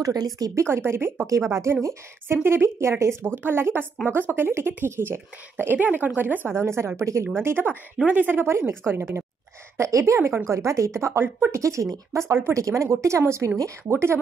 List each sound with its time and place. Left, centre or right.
0.0 s speech: right
0.6 s a woman's voice: right
1.2 s a woman's voice: right
9.8 s a woman's voice: right
11.5 s a woman's voice: right